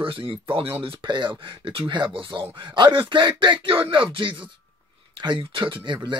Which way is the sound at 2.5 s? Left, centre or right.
Right.